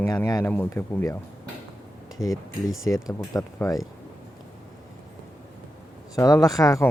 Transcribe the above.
งานง่ายนะหมุนเพียงปุ่มเดียว Test reset ระบบตัดไฟ สำหรับราคาของ